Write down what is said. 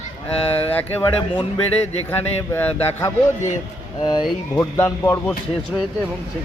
একেবারে মন বেড়ে যেখানে দেখাবো যে এই ভোটদান পর্ব শেষ হয়েছে এবং।